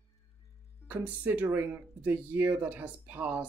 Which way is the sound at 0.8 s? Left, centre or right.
Right.